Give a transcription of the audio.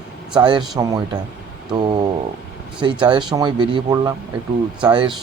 চায়ের সময়টা। তো সেই চায়ের সময় বেরিয়ে পড়লাম একটু চায়ের।